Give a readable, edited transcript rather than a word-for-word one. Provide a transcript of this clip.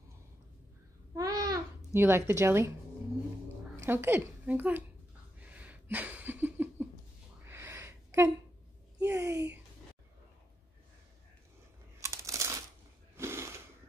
You like the jelly? Oh, good. I'm glad. Good. Yay.